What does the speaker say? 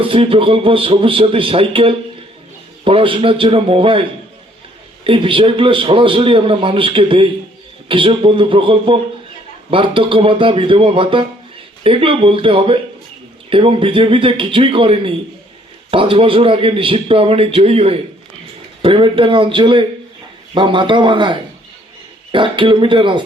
শ্রী প্রকল্প, সবুজ সাথী সাইকেল, পড়াশোনার জন্য মোবাইল, এই বিষয়গুলো সরাসরি আমরা মানুষকে দেই। কৃষক বন্ধু প্রকল্প, বার্ধক্য ভাতা, বিধবা ভাতা, এগুলো বলতে হবে। এবং বিজেপিতে কিছুই করেনি। 5 বছর আগে নিশীথ প্রামাণিক জয়ী হয়ে প্রেমেরডাঙ্গা অঞ্চলে বা মাথাভাঙায় 1 কিলোমিটার রাস্তা।